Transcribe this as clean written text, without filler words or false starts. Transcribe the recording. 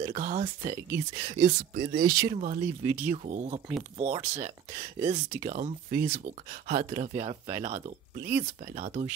दरखास्त है कि इस इंस्पिरेशन वाली वीडियो को अपने व्हाट्सएप, इंस्टाग्राम, फेसबुक हर तरफ यार फैला दो, प्लीज़ फैला दो।